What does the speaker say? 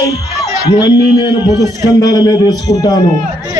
ఇవన్నీ నేను భుజస్కంధాల మీద వేసుకుంటాను.